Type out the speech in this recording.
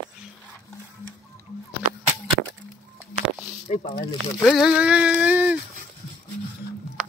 এই পালাইলে। এই এই এই এই।